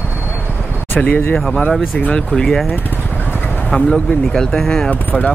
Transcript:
चलिए जी, हमारा भी सिग्नल खुल गया है, हम लोग भी निकलते हैं अब।